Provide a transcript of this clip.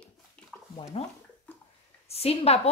Bueno, sin vapor.